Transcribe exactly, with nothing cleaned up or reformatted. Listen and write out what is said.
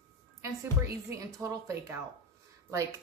And super easy and total fake out. Like,